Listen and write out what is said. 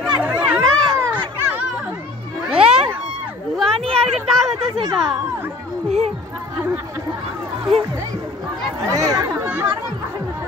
ए 1 year के टाक होते सेटा।